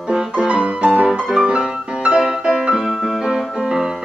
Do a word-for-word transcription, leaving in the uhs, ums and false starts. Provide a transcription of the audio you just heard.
(no speech)